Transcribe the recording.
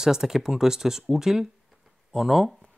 Sé hasta qué punto esto es útil o no.